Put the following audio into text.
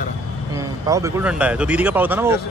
पाव बिल्कुल ठंडा है। जो दीदी का पाव था ना वो।